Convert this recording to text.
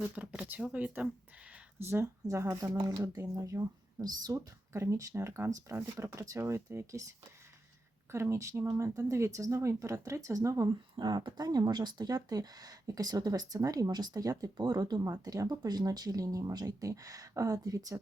Ви пропрацьовуєте з загаданою людиною. Суд, кармічний аркан, справді пропрацьовуєте якісь кармічні моменти. Дивіться, знову імператриця, знову питання може стояти, якийсь родовий сценарій може стояти по роду матері або по жіночій лінії може йти. Дивіться,